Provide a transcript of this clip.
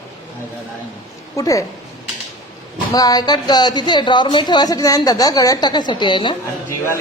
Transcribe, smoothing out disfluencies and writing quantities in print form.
कुठे मग I card? तिथे ड्रॉवरमध्ये ठेवायसाठी नाही ना दादा, गळ्यात टाकायसाठी आहे ना?